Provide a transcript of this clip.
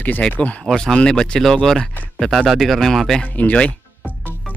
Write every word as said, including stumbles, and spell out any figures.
की साइड को, और सामने बच्चे लोग और प्रताप दादी कर रहे हैं वहाँ पे इंजॉय।